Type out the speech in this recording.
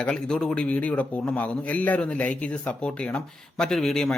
ഇതോടുകൂടി വീഡിയോ ഇവിടെ പൂർണ്ണമാകുന്നു. എല്ലാവരും ഒന്ന് ലൈക്ക് ചെയ്ത് സപ്പോർട്ട് ചെയ്യണം. മറ്റൊരു വീഡിയോയുമായി.